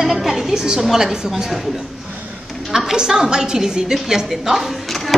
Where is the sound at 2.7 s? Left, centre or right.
Centre.